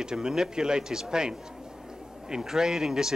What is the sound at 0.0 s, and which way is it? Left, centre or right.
A man's voice, centre.